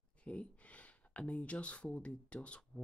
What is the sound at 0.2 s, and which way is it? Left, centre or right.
Speech, left.